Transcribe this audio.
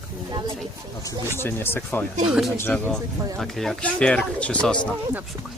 Mniej więcej. Oczywiście nie sekwoja, nie drzewo takie jak świerk czy sosna. Na przykład.